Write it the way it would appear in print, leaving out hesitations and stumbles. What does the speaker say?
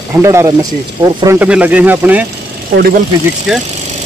100 RMS each. और front में लगे हैं अपने ऑडिबल फिजिक्स के।